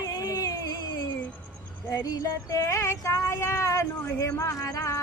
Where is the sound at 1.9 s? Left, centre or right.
Left.